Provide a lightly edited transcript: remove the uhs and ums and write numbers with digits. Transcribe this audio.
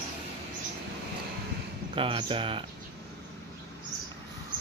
ก็อาจจะ